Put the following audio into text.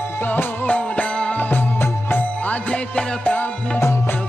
Gaura. आज है तेरा प्रभु।